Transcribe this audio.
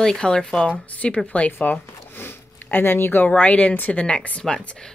Really colorful, super playful. And then you go right into the next month.